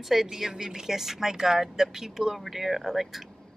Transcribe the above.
Inside DMV because my god, the people over there are like.